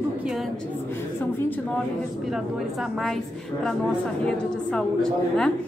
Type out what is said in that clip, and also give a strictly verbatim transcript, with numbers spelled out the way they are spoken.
Do que antes. São vinte e nove respiradores a mais para a nossa rede de saúde, né?